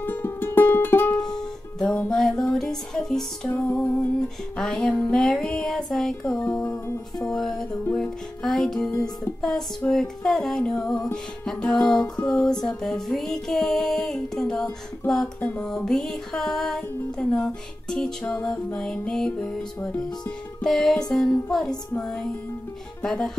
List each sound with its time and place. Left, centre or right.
0.0 s music: left
2.0 s music: centre
20.6 s music: centre